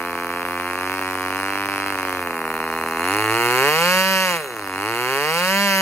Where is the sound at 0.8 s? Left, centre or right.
Left.